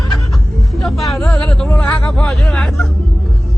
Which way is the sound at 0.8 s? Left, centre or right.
Centre.